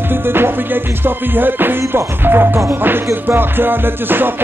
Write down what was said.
Think they dwarfy Yankee stuffy head fever. Fucker, I think it's about time that you suffer.